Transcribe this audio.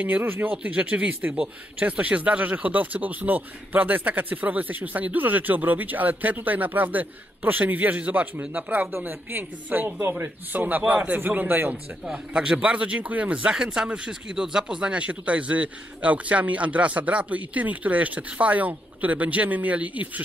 Nie różnią od tych rzeczywistych, bo często się zdarza, że hodowcy po prostu, no prawda jest taka, cyfrowo jesteśmy w stanie dużo rzeczy obrobić, ale te tutaj naprawdę, proszę mi wierzyć, zobaczmy, naprawdę one pięknie tutaj są naprawdę wyglądające. Tak. Także bardzo dziękujemy, zachęcamy wszystkich do zapoznania się tutaj z aukcjami Andrasa Drapy i tymi, które jeszcze trwają, które będziemy mieli i w przyszłości.